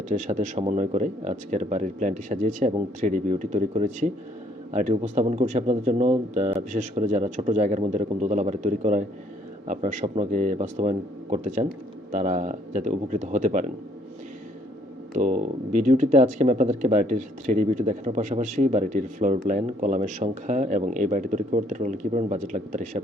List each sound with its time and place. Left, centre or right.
0.1 s speech: right
15.1 s speech: right